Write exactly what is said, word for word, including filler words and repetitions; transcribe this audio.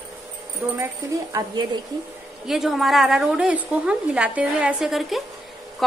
दो मिनट के लिए। अब ये देखिए, ये जो हमारा अरारोट है इसको हम हिलाते हुए ऐसे करके।